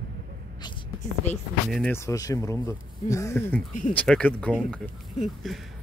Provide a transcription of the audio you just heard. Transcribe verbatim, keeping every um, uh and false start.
Известни. Не, не, свършим рунда. Чакат гонга.